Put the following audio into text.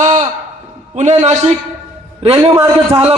Pune Nashik railway मार्ग झाला.